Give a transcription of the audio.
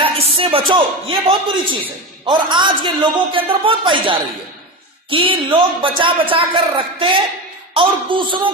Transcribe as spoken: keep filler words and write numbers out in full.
इससे बचो, ये बहुत बुरी चीज है। और आज ये लोगों के अंदर बहुत पाई जा रही है कि लोग बचा बचा कर रखते और दूसरों।